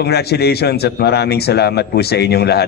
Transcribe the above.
Congratulations at maraming salamat po sa inyong lahat.